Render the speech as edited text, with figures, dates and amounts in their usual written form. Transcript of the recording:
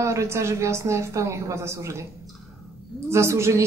Rycerzy Wiosny w pełni chyba zasłużyli. Zasłużyli.